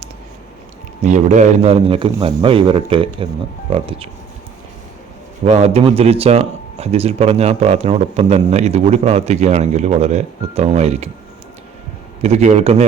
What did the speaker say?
നീ എവിടെയായിരുന്നാലും നിനക്ക് നന്മ കൈവരട്ടെ എന്ന് പ്രാർത്ഥിച്ചു. അപ്പോൾ ആദ്യം ഉദ്ധരിച്ച ഹദീസിൽ പറഞ്ഞ ആ പ്രാർത്ഥനയോടൊപ്പം തന്നെ ഇതുകൂടി പ്രാർത്ഥിക്കുകയാണെങ്കിൽ വളരെ ഉത്തമമായിരിക്കും. ഇത് കേൾക്കുന്ന